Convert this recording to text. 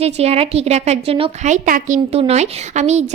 যে চেহারা ঠিক রাখার জন্য খাই তা কিন্তু নয়। আমি।